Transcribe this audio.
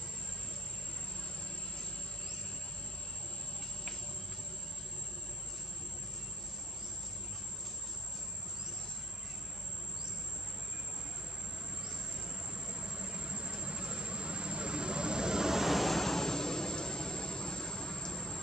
(no speech)